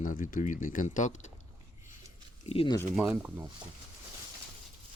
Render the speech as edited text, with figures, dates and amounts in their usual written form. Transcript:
На відповідний контакт і нажимаємо кнопку.